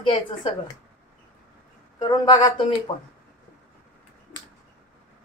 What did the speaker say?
घ्यायचं सगळं. करून बघा तुम्ही पण.